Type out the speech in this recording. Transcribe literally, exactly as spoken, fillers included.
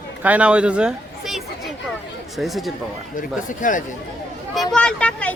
काय नाव आहे तुझं? सई सचिन पवार. सई सचिन पवार. बरं, कसं खेळायचं? ते बॉल टाकायचं.